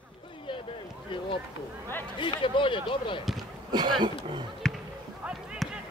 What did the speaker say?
Jebem ti loptu. Biće bolje, dobro je.